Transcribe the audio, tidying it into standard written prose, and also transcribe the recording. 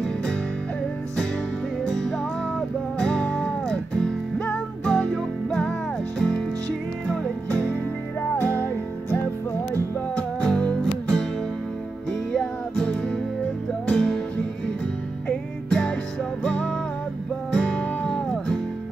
Őszintén dalban nem vagyok más, mint síron egy jégvirág e fagyban. Hiába nyíltam ki ékes szavakba.